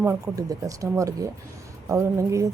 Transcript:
ಮಾಡಿಕೊಟ್ಟಿದ್ದೆ ಕಸ್ಟಮರ್ಗೆ. ಅವರು ನನಗೆ.